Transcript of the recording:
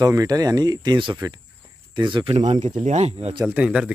100 metre यानी 300 feet, 300 feet मान के चलिए आए और चलते हैं इधर।